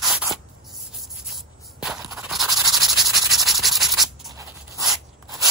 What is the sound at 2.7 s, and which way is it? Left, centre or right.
Sanding, centre.